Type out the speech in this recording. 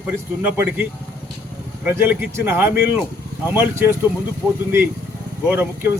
పరిస్థితి ఉన్నప్పటికీ ప్రజలకిచ్చిన హామీలను అమలు చేస్తూ ముందుకు పోతుంది గౌరవ ముఖ్యమంత్రి.